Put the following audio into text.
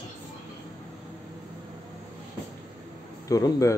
Durum böyle.